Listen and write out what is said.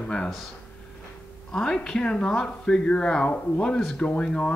I cannot figure out what is going on.